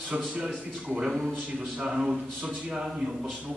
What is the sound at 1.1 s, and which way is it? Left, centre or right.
Speech, centre.